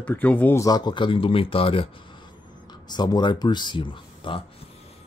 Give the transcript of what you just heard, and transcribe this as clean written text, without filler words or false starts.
Porque eu vou usar com aquela indumentária samurai por cima, tá?